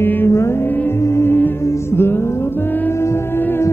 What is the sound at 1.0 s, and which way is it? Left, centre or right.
Music, left.